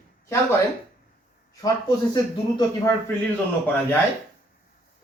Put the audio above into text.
খেয়াল করেন, শর্ট প্রসেসের দ্রুত কিভাবে প্রিলির জন্য করা যায়।